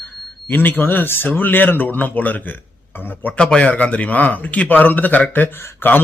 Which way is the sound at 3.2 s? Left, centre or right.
Left.